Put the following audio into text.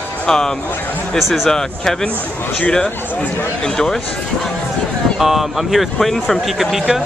This is Kevin, Judah, and Doris. I'm here with Quentin from PicaPica.